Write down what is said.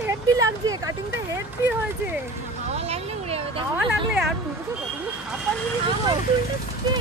Heavy লাগছে, কাটিংটা heavy হয়েছে। হাওয়া লাগলে উড়ে যাবে। হাওয়া লাগলে। আর তুই তো কতগুলো সাপ বানিয়ে দিয়েছিস।